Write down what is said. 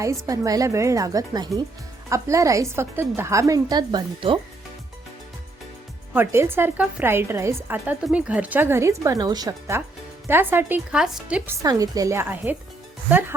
Rice बनवायला वेळ लागत नाही. आपला राईस फक्त 10 मिनिटात बनतो. हॉटेलसारखा फ्राईड राईस आता तुम्ही घरच्या घरीच बनवू शकता. त्यासाठी खास टिप्स सांगितलेल्या आहेत. तर.